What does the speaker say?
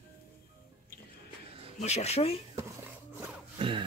On va chercher.